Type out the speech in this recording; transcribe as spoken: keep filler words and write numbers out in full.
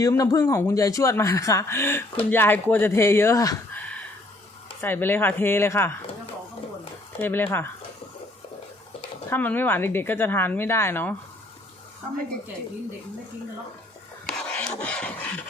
ยืมน้ำผึ้งของคุณยายชวดมานะคะ คุณยายกลัวจะเทเยอะค่ะ ใส่ไปเลยค่ะ เทเลยค่ะ เทไปเลยค่ะ ถ้ามันไม่หวานเด็กๆก็จะทานไม่ได้เนาะ ถ้าไม่แก่กินเด็กไม่กินกันหรอก